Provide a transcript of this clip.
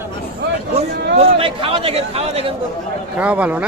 গরু ভাই, খাওয়া দেখেন, খাওয়া দেখেন গরু। খাওয়া ভালো না?